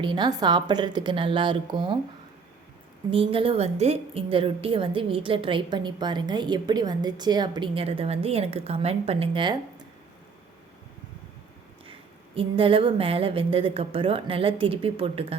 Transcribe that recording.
அப்படின்னா சாப்பிட்றதுக்கு நல்லாயிருக்கும். நீங்களும் வந்து இந்த ரொட்டியை வந்து வீட்டில் ட்ரை பண்ணி பாருங்கள். எப்படி வந்துச்சு அப்படிங்கிறத வந்து எனக்கு கமெண்ட் பண்ணுங்கள். இந்தளவு மேலே வெந்ததுக்கப்புறம் நல்லா திருப்பி போட்டுக்கோங்க.